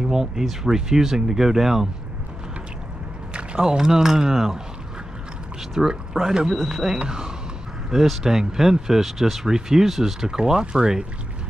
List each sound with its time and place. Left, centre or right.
0.0 s speech: centre
3.3 s speech: centre
5.8 s speech: centre
7.1 s speech: centre